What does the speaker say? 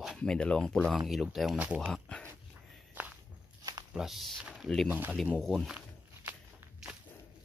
May dalawang pulang ilog tayong nakuha. Plus limang alimukon.